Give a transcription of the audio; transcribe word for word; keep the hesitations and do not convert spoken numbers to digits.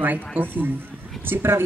White Coffee. Připraví.